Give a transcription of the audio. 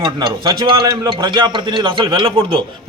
అంటున్నారు. సచివాలయంలో ప్రజాప్రతినిధులు అసలు వెళ్ళకూడదు.